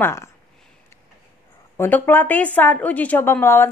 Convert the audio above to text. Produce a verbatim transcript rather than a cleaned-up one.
Untuk pelatih saat uji coba melawan